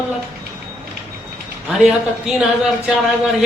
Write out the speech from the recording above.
आणि आता 3000 4000.